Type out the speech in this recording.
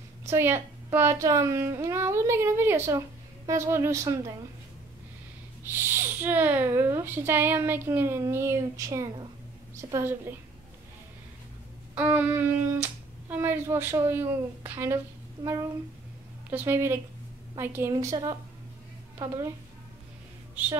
So yeah, but you know, I was making a video, so might as well do something. So, since I am making a new channel, supposedly, I might as well show you kind of my room. Just maybe like my gaming setup, probably. So.